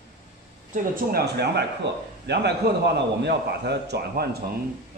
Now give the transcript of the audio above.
这个重量是200克，200克的话呢，我们要把它转换成。